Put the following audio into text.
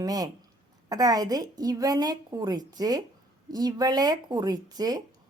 അതായത് ഇവനെക്കുറിച്ച്, ഇവളെക്കുറിച്ച്.